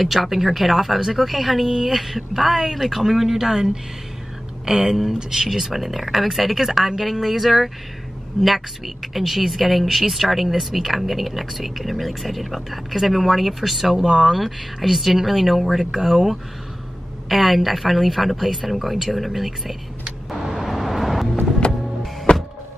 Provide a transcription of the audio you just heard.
Like dropping her kid off, I was like, okay, honey, bye. Like, call me when you're done. And she just went in there. I'm excited because I'm getting laser next week and she's starting this week. I'm getting it next week, and I'm really excited about that because I've been wanting it for so long. I just didn't really know where to go, and I finally found a place that I'm going to, and I'm really excited.